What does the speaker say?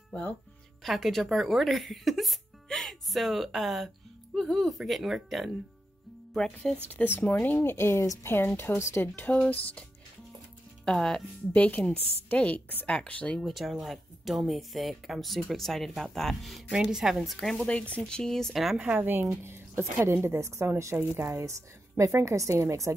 Well, package up our orders. So, woohoo for getting work done. Breakfast this morning is pan-toasted toast, bacon steaks, actually, which are like domey thick. I'm super excited about that. Randy's having scrambled eggs and cheese, and I'm having, let's cut into this because I want to show you guys. My friend Christina makes like